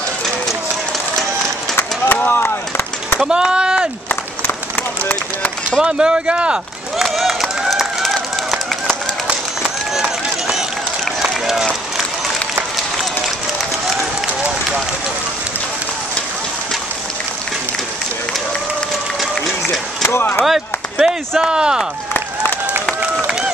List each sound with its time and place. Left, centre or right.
2.1 s a sound: left
3.2 s a sound: centre
5.0 s run: left
5.8 s speech: centre
7.0 s run: centre
11.4 s run: centre
20.1 s speech: left
20.4 s run: centre
21.4 s speech: centre